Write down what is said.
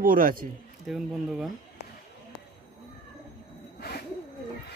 বড় আছে। দেখুন বন্ধুগণ।